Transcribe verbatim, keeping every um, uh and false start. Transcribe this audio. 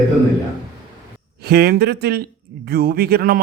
എത്തുന്നില്ല. കേന്ദ്രത്തിൽ രൂപീകരണം.